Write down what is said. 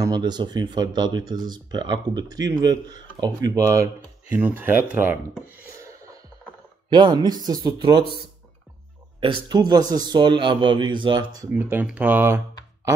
Kann man das auf jeden Fall dadurch, dass es per Akku betrieben wird, auch überall hin und her tragen. Ja, nichtsdestotrotz, es tut, was es soll, aber wie gesagt, mit ein paar